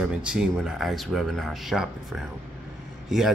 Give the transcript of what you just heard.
17 when I asked Reverend Al Shoppach for help. He had